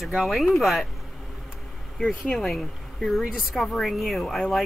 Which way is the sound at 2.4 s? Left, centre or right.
Centre.